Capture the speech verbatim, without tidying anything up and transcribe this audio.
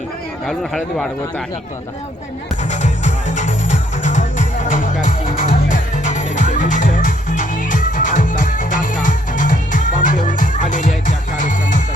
घालून हळद वाढवत आहे. ओंकारची मावशी, त्यांचे मिस्टर अर्थात काका बॉम्बेहून आलेले आहेत या कार्यक्रमासाठी.